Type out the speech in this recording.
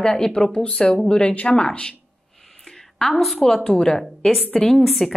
E propulsão durante a marcha. A musculatura extrínseca